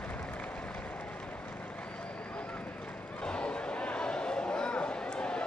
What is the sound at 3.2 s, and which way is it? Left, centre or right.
Chatter, left.